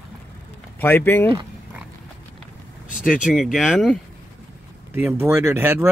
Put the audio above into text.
Piping, stitching again, the embroidered headrest.